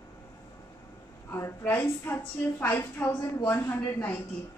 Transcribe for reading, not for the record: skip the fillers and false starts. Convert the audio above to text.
আর price থাকছে 5190।